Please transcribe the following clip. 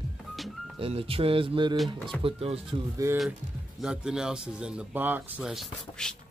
And the transmitter. Let's put those two there. Nothing else is in the box. Let's